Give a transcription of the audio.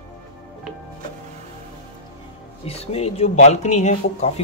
इसमें जो बालकनी है वो काफ़ी